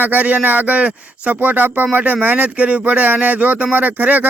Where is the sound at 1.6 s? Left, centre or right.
Right.